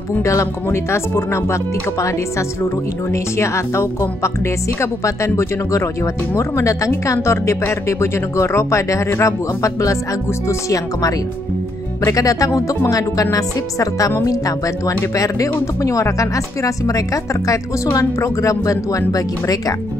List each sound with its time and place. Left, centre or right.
0.2 s speech: left